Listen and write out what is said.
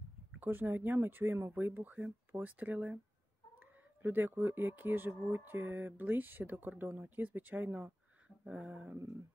Кожного дня ми чуємо вибухи, постріли. Люди, які живуть ближче до кордону, ті, звичайно,